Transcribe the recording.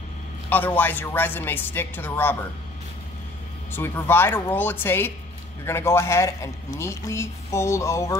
Otherwise, your resin may stick to the rubber. So we provide a roll of tape. You're gonna go ahead and neatly fold over.